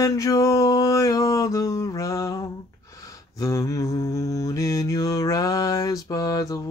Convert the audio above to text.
And joy all around, the moon in your eyes by the